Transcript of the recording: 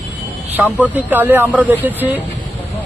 সাম্প্রতিককালে আমরা দেখেছি।